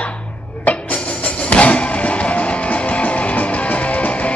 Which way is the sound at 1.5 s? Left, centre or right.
Left.